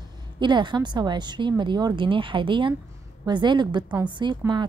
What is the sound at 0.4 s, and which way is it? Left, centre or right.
A woman's voice, centre.